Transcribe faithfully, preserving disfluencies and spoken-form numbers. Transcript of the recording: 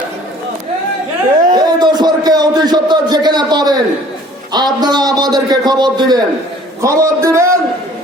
এই দোসরকে অতি সত্বর যেখানে পাবেন আপনারা আমাদেরকে খবর দিবেন, খবর দিবেন।